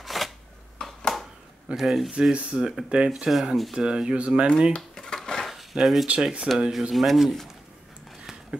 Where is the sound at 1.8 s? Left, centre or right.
Centre.